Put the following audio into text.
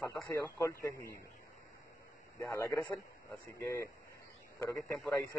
Falta sellar los cortes y dejarla crecer. Así que espero que estén por ahí.